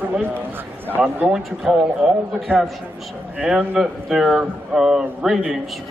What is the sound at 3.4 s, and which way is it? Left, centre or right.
A man's voice, centre.